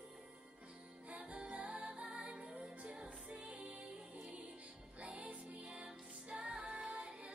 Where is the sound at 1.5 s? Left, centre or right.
Right.